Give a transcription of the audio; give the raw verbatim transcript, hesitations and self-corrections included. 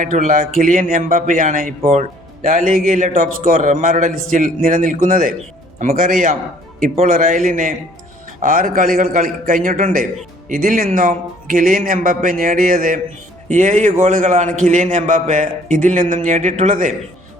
ആയിട്ടുള്ള കിലിയൻ എംബാപ്പയാണ് ഇപ്പോൾ ലാലിഗയിലെ ടോപ്പ് സ്കോറർമാരുടെ ലിസ്റ്റിൽ നിലനിൽക്കുന്നത്. നമുക്കറിയാം, ഇപ്പോൾ റയലിന് ആറ് കളികൾ കളി കഴിഞ്ഞിട്ടുണ്ട്. ഇതിൽ നിന്നും കിലിയൻ എംബാപ്പെ നേടിയത് ഏഴ് ഗോളുകളാണ് കിലിയൻ എംബാപ്പെ ഇതിൽ നിന്നും നേടിയിട്ടുള്ളത്.